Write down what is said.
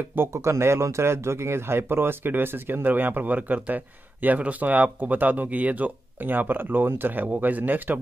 Poco का नया launcher है जो कि गाइस हाइपरओएस के डिवाइसेस के अंदर यहाँ पर वर्क करता है। या फिर दोस्तों आपको बता दूं कि ये जो यहाँ पर लॉन्चर है वो गाइस नेक्स्ट।